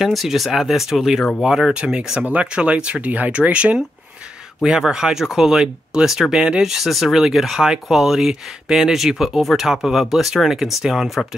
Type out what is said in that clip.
So you just add this to a liter of water to make some electrolytes for dehydration. We have our hydrocolloid blister bandage. So this is a really good high quality bandage you put over top of a blister and it can stay on for up to